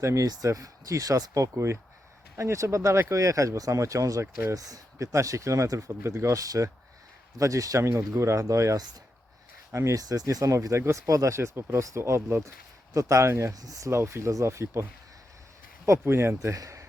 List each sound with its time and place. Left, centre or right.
0.0 s speech: right
13.5 s speech: right
15.9 s speech: right